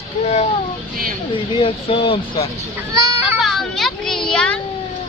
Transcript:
Привет, солнце. Папа, у меня бриллиант.